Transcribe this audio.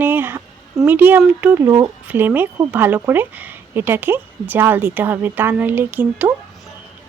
Medium to low ফ্লেমে খুব ভালো করে এটাকে জাল দিতে হবে, তা নইলে কিন্তু।